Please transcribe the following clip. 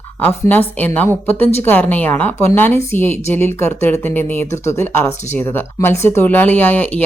അഫ്നാസ് എന്ന 35-കാരനെയാണ് Ponnani CI Jaleel കറുത്തേടത്തിന്റെ നേതൃത്വത്തിൽ arrest ചെയ്തത്. മത്സ്യത്തൊഴിലാളിയായ.